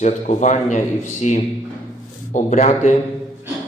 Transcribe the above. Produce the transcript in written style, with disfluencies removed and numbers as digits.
Святкування і всі обряди.